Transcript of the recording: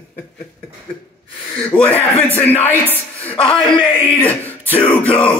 What happened tonight? I made two ghosts.